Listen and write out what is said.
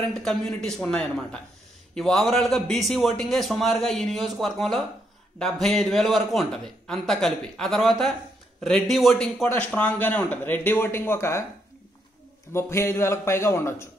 Communities ఉన్నాయన్నమాట. ఈ ఓవరాల్గా బీసీ ఓటింగే సుమారుగా ఈ నియోజకవర్గంలో 75,000 వరకు ఉంటుంది అంతా కలిపి. ఆ తర్వాత రెడ్డి ఓటింగ్ కూడా స్ట్రాంగ్గానే ఉంటుంది. రెడ్డి ఓటింగ్ ఒక 35,000కు పైగా ఉండొచ్చు.